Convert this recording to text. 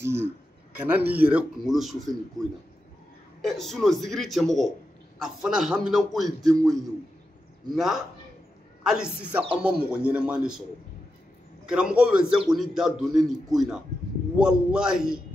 Ye kana n'i yɛrɛ kunkolo sufe nin ko in na. Sinon zikiri cɛmɔgɔ a fana haminanko ye denko in ye o. Nka hali sisan an ma mɔgɔ ɲɛnɛman de sɔrɔ. Karamɔgɔ Wɛnsɛn kɔni da donnen nin ko in na, walahi.